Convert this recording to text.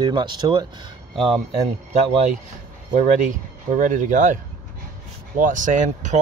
Too much to it, and that way we're ready to go. Light sand.